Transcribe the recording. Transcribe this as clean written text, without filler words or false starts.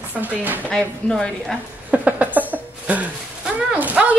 Something, I have no idea. Oh no. Oh.